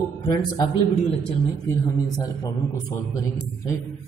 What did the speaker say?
Friends, अगले video lecture में फिर हम इन सारे प्रॉब्लम को सॉल्व करेंगे, राइट।